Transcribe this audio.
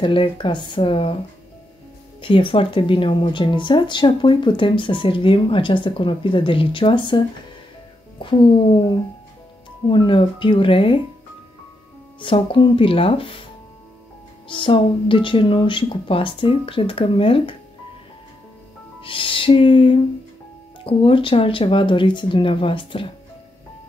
Ca să fie foarte bine omogenizat și apoi putem să servim această conopidă delicioasă cu un piure sau cu un pilaf sau, de ce nu, și cu paste, cred că merg, și cu orice altceva doriți dumneavoastră.